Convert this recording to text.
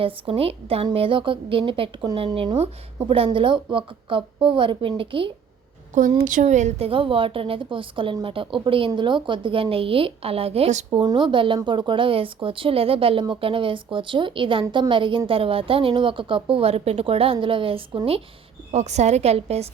వేసుకుని దాని మీద ఒక గిన్నె పెట్టుకున్నాను నేను. ఇప్పుడు అందులో ఒక కప్పు వరిపిండికి కొంచెం వెల్తిగా వాటర్ అనేది పోసుకోవాలన్నమాట. ఇప్పుడు ఇందులో కొద్దిగా నెయ్యి, అలాగే ఒక స్పూను బెల్లం పొడి కూడా వేసుకోవచ్చు, లేదా బెల్లం ముక్కైనా వేసుకోవచ్చు. ఇదంతా మరిగిన తర్వాత నేను ఒక కప్పు వరిపిండి కూడా అందులో వేసుకుని ఒకసారి కలిపేసుకుని.